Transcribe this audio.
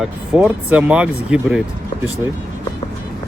Ford C-Max гібрид. Пішли.